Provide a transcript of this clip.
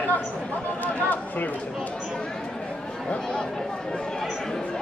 Entschuldigung.